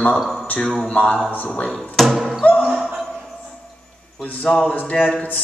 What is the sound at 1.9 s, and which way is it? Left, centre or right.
Speech, centre.